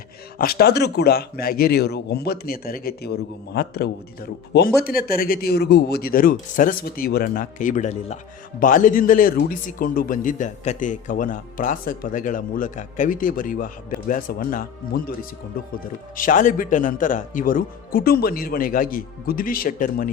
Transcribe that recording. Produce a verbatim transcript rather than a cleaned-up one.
ಅಷ್ಟಾದರೂ ಕೂಡ ಮ್ಯಾಗೇರಿಯವರು ಒಂಬತ್ತನೇ ತರಗತಿಯವರೆಗೂ ಮಾತ್ರ ಓದಿದರು. ಒಂಬತ್ತನೇ ತರಗತಿಯವರೆಗೂ ಓದಿದರೂ ಸರಸ್ವತಿ ಇವರನ್ನ ಕೈಬಿಡಲಿಲ್ಲ. ಬಾಲ್ಯದಿಂದಲೇ ರೂಢಿಸಿಕೊಂಡು ಬಂದಿದ್ದ ಕತೆ, ಕವನ, ಪ್ರಾಸ ಪದಗಳ ಮೂಲಕ ಕವಿತೆ ಬರೆಯುವ ಹವ್ಯಾಸವನ್ನ ಮುಂದುವರಿಸಿಕೊಂಡು ಹೋದರು. ಶಾಲೆ ಬಿಟ್ಟ ನಂತರ ಇವರು ಕುಟುಂಬ ನಿರ್ವಹಣೆಗಾಗಿ ಗುದ್ಲಿ ಶೆಟ್ಟರ್ ಮನೆ.